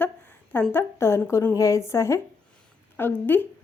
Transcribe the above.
त्यानंतर टर्न करून घ्यायचं आहे. अगदी.